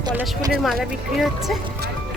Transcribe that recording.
পলাশ ফুলের মালা বিক্রি হচ্ছে।